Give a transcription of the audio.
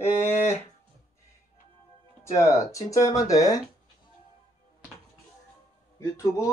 자, 진짜야만 돼. 유튜브.